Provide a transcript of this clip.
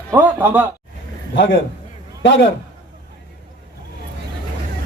हो, थांबा. घागर, घागर.